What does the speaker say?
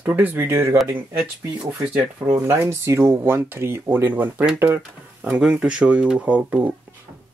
Today's video regarding HP OfficeJet Pro 9013 all-in-one printer. I'm going to show you how to